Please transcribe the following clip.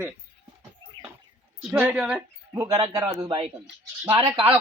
જો હેડ્યો હવે. હું ગરજ કરવા દઉં બાઈક. મારે કાળો.